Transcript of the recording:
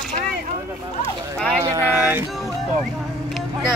Bye, Jagan.